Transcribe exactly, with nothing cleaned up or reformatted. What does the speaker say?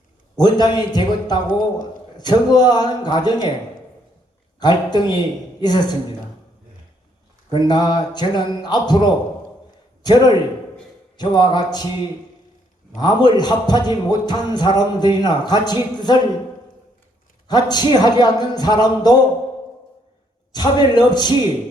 원장이 되겠다고 선거하는 과정에 갈등이 있었습니다. 그러나 저는 앞으로 저를 저와 같이 마음을 합하지 못한 사람들이나 같이 뜻을 같이 하지 않는 사람도 차별 없이.